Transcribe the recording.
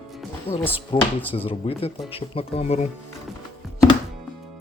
Зараз спробую це зробити так, щоб на камеру.